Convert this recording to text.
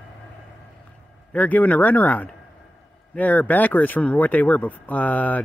They're giving a runaround. They're backwards from what they were before.